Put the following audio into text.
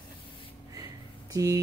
Do you